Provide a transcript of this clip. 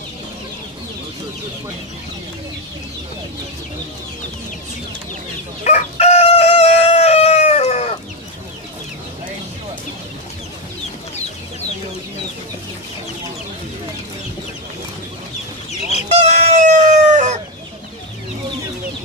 (no speech)